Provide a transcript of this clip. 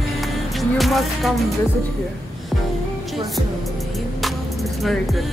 You must come visit here. For sure. It's very good.